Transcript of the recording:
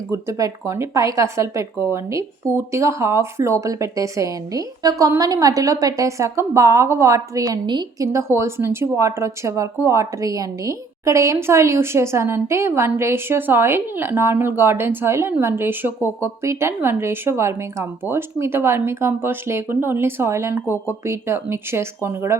గుర్తుపెట్టుకోండి, పైకి అస్సలు పెట్టుకోకండి, పూర్తిగా హాఫ్ లోపల పెట్టేసేయండి. కొమ్మని మట్టిలో పెట్టేశాక బాగా వాటర్ ఇవ్వండి. కింద హోల్స్ నుంచి వాటర్ వచ్చే వరకు వాటర్ ఇవ్వండి. ఇక్కడ ఏం సాయిల్ యూస్ చేశానంటే 1 ratio soil normal garden soil and 1 ratio cocopeat and 1 ratio vermi compost. మీతో వర్మీ కంపోస్ట్ లేకుండా only soil and cocopeat mix చేసుకొని కూడా.